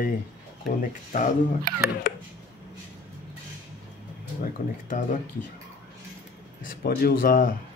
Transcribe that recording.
Conectado aqui. Vai conectado aqui. Você pode usar.